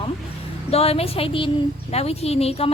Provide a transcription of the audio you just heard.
ม โดยไม่ใช้ดินและวิธีนี้ก็